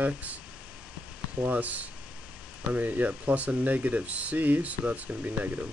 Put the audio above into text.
X plus, plus a negative c, so that's going to be negative